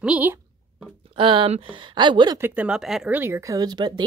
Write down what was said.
Me. I would have picked them up at earlier codes, but they